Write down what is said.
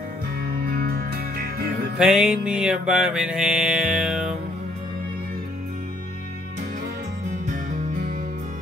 If it paid me a Birmingham.